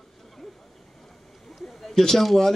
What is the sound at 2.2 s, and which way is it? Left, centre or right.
Speech, centre.